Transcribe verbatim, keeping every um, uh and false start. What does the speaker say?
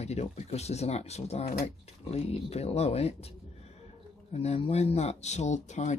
Up because there's an axle directly below it, and then when that's all tidied